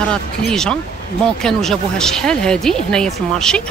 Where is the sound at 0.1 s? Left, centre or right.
Centre.